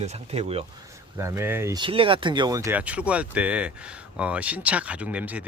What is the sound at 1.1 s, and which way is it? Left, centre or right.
Speech, centre.